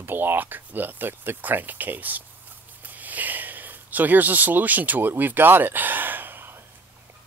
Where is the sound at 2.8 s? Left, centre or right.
Right.